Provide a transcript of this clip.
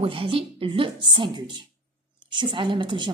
لي le singulier. شوف علامة الجمع.